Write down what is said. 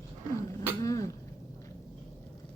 อืม